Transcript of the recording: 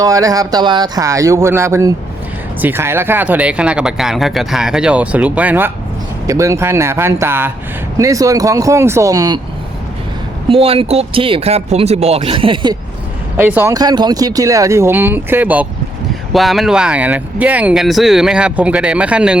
ต่อนะครับ แต่ว่าถ่ายอยู่เพิ่นว่าเพิ่น สิขายราคาเท่าใดคณะกรรมการครับก็ถ่ายเขาเจ้าสรุปไว้เนาะ จะเบิ่งผ่านหน้าผ่านตา ในส่วนของโค้งสม มวลกรุบทีบครับ ผมสิบอกเลย ไอ้สองขั้นของคลิปที่แล้วที่ผมเคยบอกว่ามันว่างอะนะแย่งกันซื้อไหมครับ ผมก็ได้มาขั้นหนึ่ง